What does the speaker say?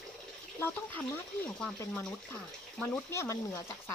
เราต้องทำหน้าที่ของความเป็นมนุษย์ค่ะ มนุษย์เนี่ยมันเหนือจากสัตว์